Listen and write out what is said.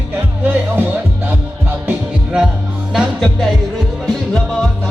กันเคยเอาหัวตับข้าวปิ้งกินรานางจำได้หรือว่าลืมละบอส